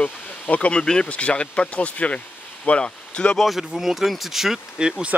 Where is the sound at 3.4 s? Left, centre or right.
Centre.